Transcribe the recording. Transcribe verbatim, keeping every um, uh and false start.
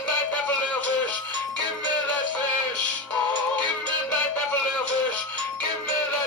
Back that Filet-O-Fish. Give me that fish. Give me back that Filet-O-Fish. Give me that.